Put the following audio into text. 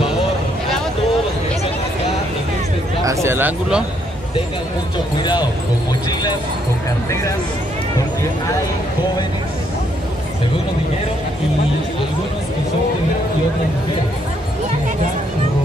Favor, a todos los que están acá en este campo, hacia el ángulo. Tengan mucho cuidado con mochilas, con carteras, porque hay jóvenes, según nos dijeron, y algunos que son de edad y otras mujeres, que están.